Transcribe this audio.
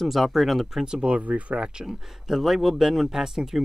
Operate on the principle of refraction. The light will bend when passing through